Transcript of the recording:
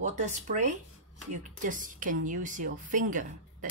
Water spray, you just can use your finger.